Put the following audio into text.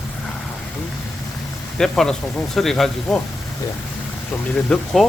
대파를 송송 썰어 가지고 좀 이렇게 넣고.